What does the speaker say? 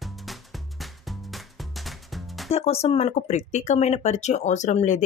కోసం మనకు ప్రత్యేకమైన పరిచయం అవసరం లేదు.